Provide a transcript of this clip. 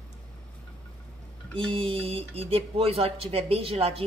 E depois, a hora que tiver bem geladinho,